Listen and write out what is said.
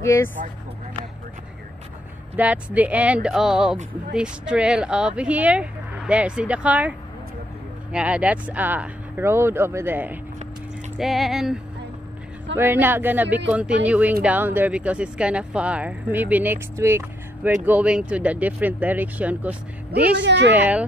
Guess that's the end of this trail over here. There, see the car? Yeah, that's a road over there. Then we're not gonna be continuing down there because it's kind of far. Maybe next week we're going to the different direction because this trail.